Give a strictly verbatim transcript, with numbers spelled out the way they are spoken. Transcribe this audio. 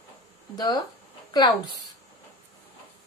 The clouds.